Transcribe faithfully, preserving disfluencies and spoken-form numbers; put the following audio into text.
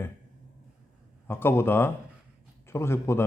아까보다 초록색보다.